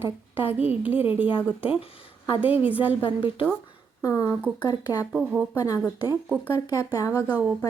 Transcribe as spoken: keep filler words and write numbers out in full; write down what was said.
ಕರೆಕ್ಟಾಗಿ ಇಡ್ಲಿ ರೆಡಿಯಾಗುತ್ತೆ. ಅದೇ ವಿಸಲ್ ಬಂದುಬಿಟ್ಟು cooker cap open ಆಗುತ್ತೆ. ಕುಕ್ಕರ್ ಕ್ಯಾಪ್ ಯಾವಾಗ ಓಪನ್.